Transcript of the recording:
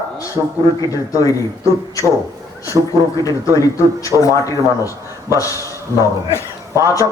শুক্রকীটের তৈরি তুচ্ছ, শুক্রকীটের তৈরি তুচ্ছ মাটির মানুষ, বাস নরম। পাঁচ।